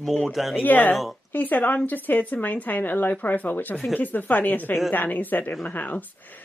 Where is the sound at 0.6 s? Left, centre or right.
Left.